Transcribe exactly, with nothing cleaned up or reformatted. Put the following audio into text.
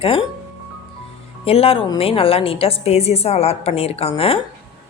எல்லா ரூமுமே நல்லா நீட்டாக ஸ்பேசியஸாக அலாட் பண்ணியிருக்காங்க.